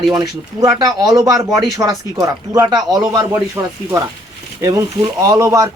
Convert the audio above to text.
অনেক সুন্দর, পুরাটা all over body সরাসকি করা, পুরাটা all over body সরাসকি করা এবং ফুল অল ওভার।